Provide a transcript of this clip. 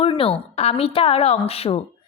পূর্ণ, আমি তার অংশ।